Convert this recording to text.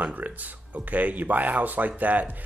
Okay, you buy a house like that,